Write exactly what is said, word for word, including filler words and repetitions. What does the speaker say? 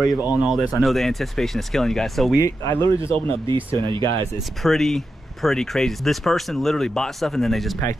On all this, I know the anticipation is killing you guys. So we, I literally just opened up these two. Now you guys, it's pretty, pretty crazy. This person literally bought stuff and then they just packed